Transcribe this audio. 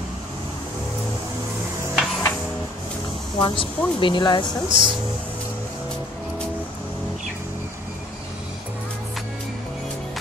1 spoon vanilla essence.